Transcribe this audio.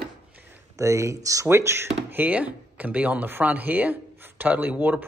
The switch here can be on the front here, totally waterproof.